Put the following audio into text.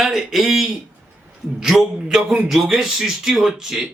এই যোগ যখন যোগের সৃষ্টি হচ্ছে।